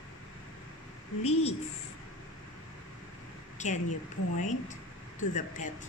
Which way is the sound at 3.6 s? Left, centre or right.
Left.